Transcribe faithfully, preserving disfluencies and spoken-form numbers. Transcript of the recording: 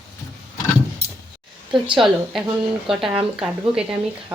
তো চলো এখন কটা আম কাটবো, কেটে আমি খাবো।